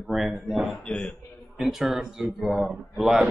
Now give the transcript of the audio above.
Granted now. Yeah. In terms of reliability.